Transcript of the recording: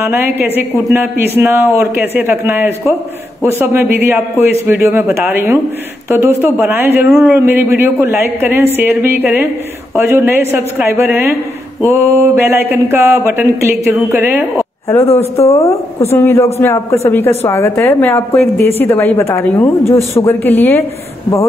बनाना है, कैसे कूटना पीसना और कैसे रखना है इसको, वो सब मैं विधि आपको इस वीडियो में बता रही हूँ। तो दोस्तों बनाएं ज़रूर और मेरी वीडियो को लाइक करें, शेयर भी करें और जो नए सब्सक्राइबर हैं वो बेल आइकन का बटन क्लिक ज़रूर करें। हेलो दोस्तों, कुसुम व्लॉग्स में आपका सभी का स्वागत है। मैं आपको एक देसी दवाई बता रही हूँ जो शुगर के लिए बहुत